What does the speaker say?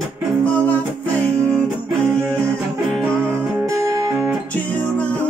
Before I fade away, yeah, one children.